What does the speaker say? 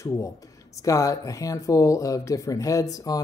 tool. It's got a handful of different heads on